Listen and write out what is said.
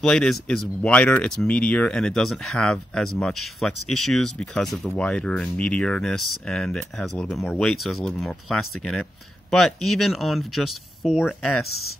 Blade is wider, it's meatier, and it doesn't have as much flex issues because of the wider and meatierness, and it has a little bit more weight, so it has a little bit more plastic in it. But even on just 4S